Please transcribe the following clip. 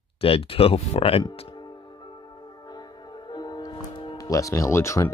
Dead girlfriend. Bless me, Holy Trinity.